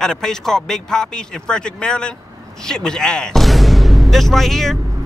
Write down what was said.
At a place called Big Papi's in Frederick, Maryland. Shit was ass. This right here,